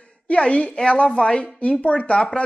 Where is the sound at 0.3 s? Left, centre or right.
Left.